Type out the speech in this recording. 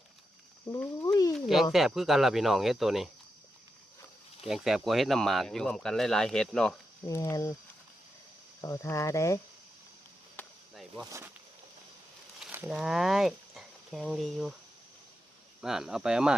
อุ้ย แกงแซ่บคือกันล่ะพี่น้องเห็ดตัวนี้ แกงแซ่บกว่าเห็ดน้ำหมากอยู่ รวมกันหลายๆ เห็ดเนาะ แม่น เข้าท่าเด้ ได้บ่ ได้ แข็งดีอยู่ นั่น เอาไปเอามา